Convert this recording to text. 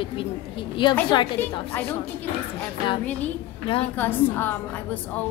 Between you have started it off. I don't think it was ever really because I was always.